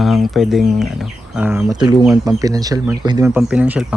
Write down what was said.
Ang pwedeng ano, matulungan pang financial man, kung hindi man pang financial, pang